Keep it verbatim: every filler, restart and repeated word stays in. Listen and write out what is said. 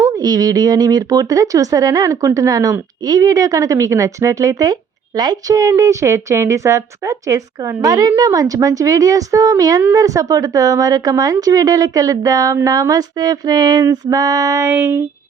ఈ వీడియోని మీరు పూర్తిగా చూసారని అనుకుంటున్నాను. ఈ వీడియో కనుక మీకు నచ్చినట్లయితే లైక్ చేయండి, షేర్ చేయండి, సబ్స్క్రైబ్ చేసుకోండి. మరెన్నో మంచి మంచి వీడియోస్తో మీ అందరి సపోర్ట్తో మరొక మంచి వీడియోలో కలుద్దాం. నమస్తే ఫ్రెండ్స్, బాయ్.